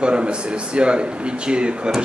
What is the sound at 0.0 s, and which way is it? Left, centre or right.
A man's voice, right.